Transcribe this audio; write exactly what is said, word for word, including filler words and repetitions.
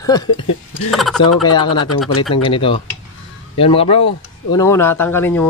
So kailangan natin magpalit ng ganito. Yan mga bro, unang-una tanggalin nyo.